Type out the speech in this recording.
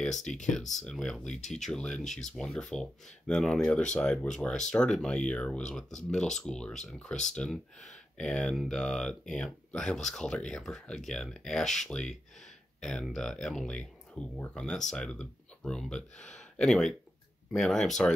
ASD kids, and we have a lead teacher, Lynn. She's wonderful. And then on the other side was where I started my year, was with the middle schoolers and Kristen and I almost called her Amber again, Ashley and Emily, who work on that side of the room. But anyway, man, I am sorry.